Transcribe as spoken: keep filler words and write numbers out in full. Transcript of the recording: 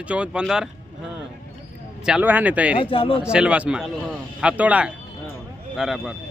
ચૌદ પંદર ચાલુ હે ને તૈયારી સેલવાસમાં? હાતોડા, બરાબર.